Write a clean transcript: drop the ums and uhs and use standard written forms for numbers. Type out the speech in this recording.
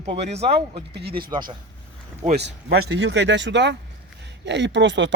Повирізав, от підійди сюди ще. Ось, бачите, гілка йде сюди. Я її просто.